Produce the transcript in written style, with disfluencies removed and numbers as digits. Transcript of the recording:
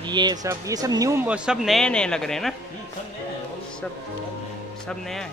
ये सब न्यू, सब नए नए लग रहे हैं ना? सब नया है। सब नया है।